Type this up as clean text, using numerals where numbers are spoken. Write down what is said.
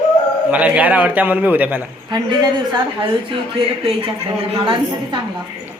मला गार आवडत्या म्हणून मी उद्या प्याना. थंडीच्या दिवसात हळूची खीर प्यायची असते, म्हणजे हाडांसाठी चांगला असते.